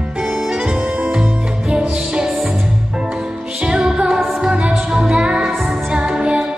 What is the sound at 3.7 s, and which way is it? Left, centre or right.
Music, centre.